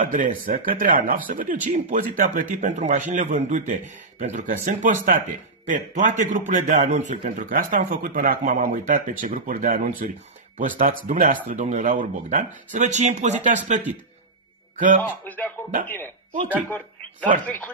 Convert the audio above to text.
Adresă către ANAF să văd eu ce impozite a plătit pentru mașinile vândute, pentru că sunt postate pe toate grupurile de anunțuri, pentru că asta am făcut până acum, m-am uitat pe ce grupuri de anunțuri postați dumneavoastră, domnule Laur Bogdan, să văd ce impozite ați plătit. Că... Sunt de acord da? Cu tine. Ok. De acord. Dar sunt